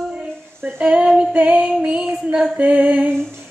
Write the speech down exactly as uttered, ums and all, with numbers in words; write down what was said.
But everything means nothing.